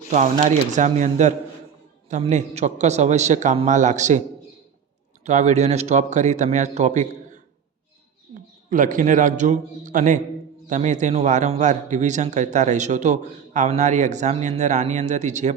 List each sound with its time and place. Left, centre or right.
0.1 s a man's voice: right
5.2 s speech: right
8.7 s a man's voice: right